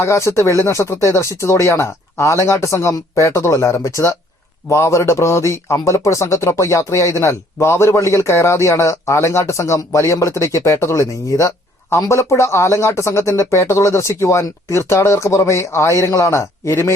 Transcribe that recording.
ആകാശത്ത് വെള്ളി നക്ഷത്രത്തെ ദർശിച്ചതോടെയാണ് ആലങ്ങാട്ട് സംഘം പേട്ടതുള്ളൽ ആരംഭിച്ചത്. വാവരുടെ പ്രതിനിധി അമ്പലപ്പുഴ സംഘത്തിനൊപ്പം യാത്രയായതിനാൽ വാവര് പള്ളിയിൽ കയറാതെയാണ് ആലങ്ങാട്ട് സംഘം വലിയമ്പലത്തിലേക്ക് പേട്ടതുള്ളി നീങ്ങിയത്. അമ്പലപ്പുഴ ആലങ്ങാട്ട് സംഘത്തിന്റെ പേട്ടതുള്ളി ദർശിക്കുവാൻ തീർത്ഥാടകർക്ക് പുറമെ ആയിരങ്ങളാണ് എരുമേലി.